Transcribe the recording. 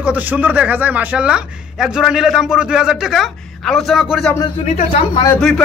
কত সুন্দর দেখা যায় মাশাআল্লাহ। এক জোড়া নিলে দাম পড়বে 2000 টাকা। আলোচনা করে যে আপনি যদি নিতে চান, মানে দুই।